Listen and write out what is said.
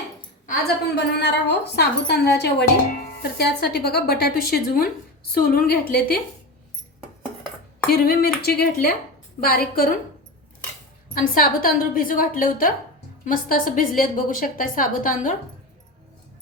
आज आपण बनवणार आहोत साबू तांदळाच्या वडी. तर त्यासाठी बघा, बटाटू शिजवून सोलून घेतले ते, हिरवी मिरची घेतल्या बारीक करून आणि साबू तांदूळ भिजू घातलं होतं. मस्त असं भिजलेत, बघू शकताय साबू तांदूळ.